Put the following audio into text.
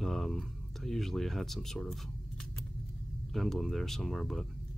Usually it had some sort of emblem there somewhere, but